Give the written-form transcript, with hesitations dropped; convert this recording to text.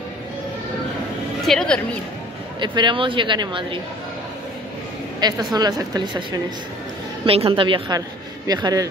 Quiero dormir. Esperamos llegar en Madrid. Estas son las actualizaciones. Me encanta viajar. Viajar.